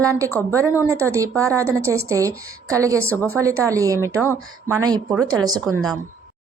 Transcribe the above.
అలాంటి కొబ్బరి నూనెతో దీపారాధన చేస్తే కలిగే శుభ ఫలితాలు ఏమిటో మనం ఇప్పుడు తెలుసుకుందాం.